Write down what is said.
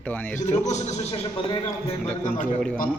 പോകാന്ന് വിചാരിച്ചു. ലൂക്കോസിന്റെ സുവിശേഷം 17-ാം അധ്യായം 11-ാം നമ്മുടെ കുഞ്ചു ഓടി വന്നു.